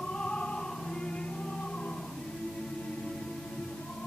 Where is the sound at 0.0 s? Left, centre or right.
Centre.